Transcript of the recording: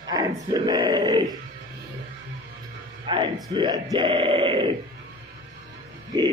Eins für mich, eins für dich.